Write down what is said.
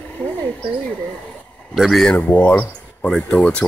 Where they feed it? They be in the water, or they throw it to